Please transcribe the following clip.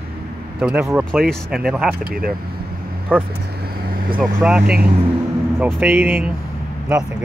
They'll never replace, and they don't have to be there. Perfect. There's no cracking, no fading, nothing.